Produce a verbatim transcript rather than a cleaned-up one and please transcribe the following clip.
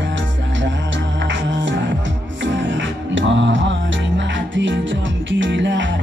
सारा, म माथि चम्किला।